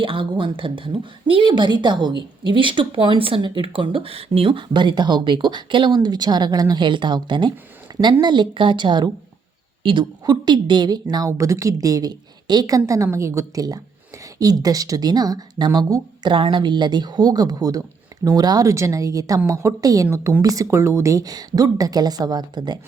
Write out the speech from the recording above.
ಆಗುವಂಥದ್ದನ್ನು ನೀವೇ ಬರಿತಾ ಹೋಗಿ. ಇವಿಷ್ಟು ಪಾಯಿಂಟ್ಸನ್ನು ಇಟ್ಕೊಂಡು ನೀವು ಬರಿತಾ ಹೋಗಬೇಕು. ಕೆಲವೊಂದು ವಿಚಾರಗಳನ್ನು ಹೇಳ್ತಾ ಹೋಗ್ತೇನೆ. ನನ್ನ ಲೆಕ್ಕಾಚಾರ ಇದು: ಹುಟ್ಟಿದ್ದೇವೆ ನಾವು, ಬದುಕಿದ್ದೇವೆ, ಏಕಂತ ನಮಗೆ ಗೊತ್ತಿಲ್ಲ. ಇದ್ದಷ್ಟು ದಿನ ನಮಗೂ ತ್ರಾಣವಿಲ್ಲದೆ ಹೋಗಬಹುದು. ನೂರಾರು ಜನರಿಗೆ ತಮ್ಮ ಹೊಟ್ಟೆಯನ್ನು ತುಂಬಿಸಿಕೊಳ್ಳುವುದೇ ದೊಡ್ಡ ಕೆಲಸವಾಗ್ತದೆ.